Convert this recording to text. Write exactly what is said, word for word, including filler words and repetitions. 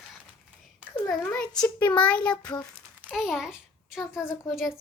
Kullanıma açık bir My Puff. Eğer çantanıza koyacaksanız.